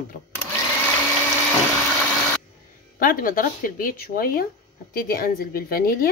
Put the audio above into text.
بعد ما ضربت البيض شوية هبتدي انزل بالفانيليا.